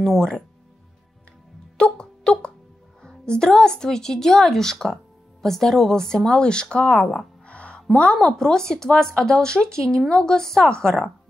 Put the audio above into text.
Норы. Тук-тук! Здравствуйте, дядюшка! Поздоровался малыш Коала. Мама просит вас одолжить ей немного сахара.